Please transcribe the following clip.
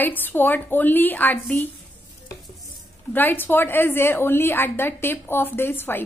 Bright spot is there only at the tip of this fiber.